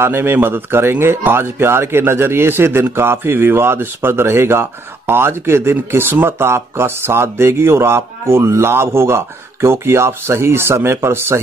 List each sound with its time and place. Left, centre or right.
0.0 s speech: right